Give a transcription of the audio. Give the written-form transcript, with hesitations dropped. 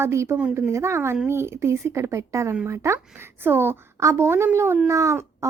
దీపం ఉంటుంది కదా, అవన్నీ తీసి ఇక్కడ పెట్టారనమాట. సో ఆ బోనంలో ఉన్న